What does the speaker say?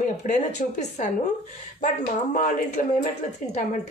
ఎప్పుడైనా చూపిస్తాను. బట్ మా అమ్మ వాళ్ళ ఇంట్లో మేము ఎట్లా తింటామంటే.